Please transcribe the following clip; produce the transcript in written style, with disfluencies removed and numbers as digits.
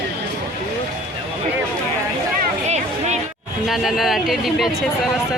નાના નાના ટેડી બેર છે, સરસ.